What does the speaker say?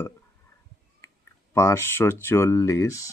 540।